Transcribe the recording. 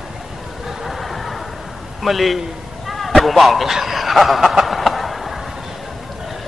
မလေး ဘုံပေါအောင်။